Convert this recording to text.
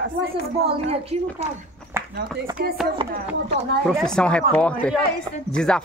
Com essas bolinhas aqui não tá. Não tem Esqueceu de contornar. Profissão repórter. Desafio.